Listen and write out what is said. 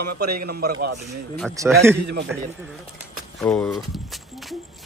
पर एक नंबर का आदमी है। अच्छा। चीज में बढ़िया। ओ।